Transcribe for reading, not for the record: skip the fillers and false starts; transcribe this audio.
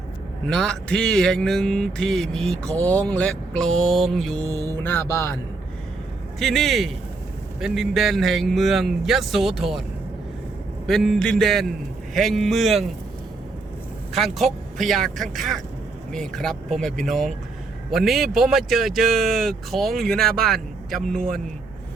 ณที่แห่งหนึ่งที่มีของและกลองอยู่หน้าบ้าน ที่นี่เป็นดินแดนแห่งเมืองยโสธร เป็นดินแดนแห่งเมือง คางคกพญาข้างคากนี่ครับพ่อแม่พี่น้อง วันนี้ผมมาเจอของอยู่หน้าบ้านจำนวน